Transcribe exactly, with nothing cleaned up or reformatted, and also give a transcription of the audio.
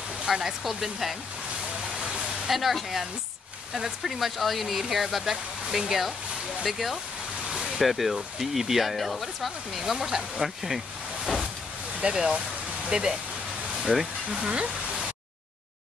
Our nice cold bintang. And our hands. And that's pretty much all you need here at Bebek Bingil. Bigil? Bebil. B E B I L. What is wrong with me? One more time. Okay. Bebil. Bebe. Ready? Mm-hmm.